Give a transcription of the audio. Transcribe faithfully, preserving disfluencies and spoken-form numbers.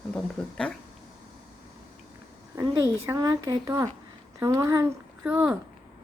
한번 볼까? 근데 이상하게도 정화한수.